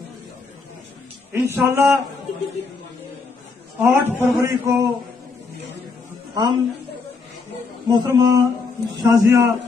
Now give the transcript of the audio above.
इंशाअल्लाह 8 फरवरी को हम मोहतरमा शाजिया।